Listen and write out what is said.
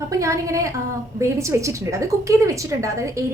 അപ്പോൾ ഞാനിങ്ങനെ വേവിച്ച് വെച്ചിട്ടുണ്ട്, അത് കുക്ക് ചെയ്ത് വെച്ചിട്ടുണ്ട്. അതായത്.